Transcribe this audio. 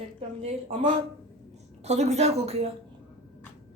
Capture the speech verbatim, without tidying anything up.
Reklam değil ama tadı güzel kokuyor.